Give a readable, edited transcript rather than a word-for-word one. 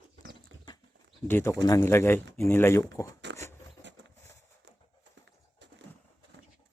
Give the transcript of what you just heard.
Dito ko na nilagay, inilayo ko.